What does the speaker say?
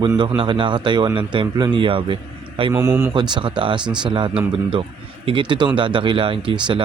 Bundok na kinakatayuan ng templo ni Yahweh ay mamumukod sa kataasan sa lahat ng bundok. Higit itong dadakilain kaysa.